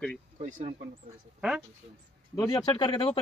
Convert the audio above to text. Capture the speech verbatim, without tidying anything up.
कभी। परिश्रम करना पड़ेगा सर। हैं? दो दिन अपसेट करके देखो।